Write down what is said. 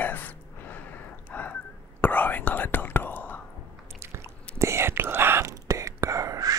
Is growing a little taller. The Atlantic Ocean.